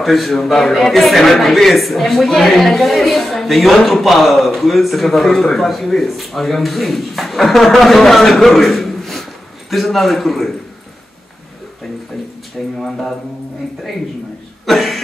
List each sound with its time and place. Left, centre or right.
0.0 s a man's voice: centre
12.7 s speech: centre
14.7 s a man's voice: centre